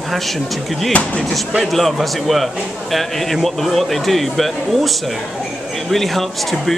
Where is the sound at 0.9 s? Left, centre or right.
Centre.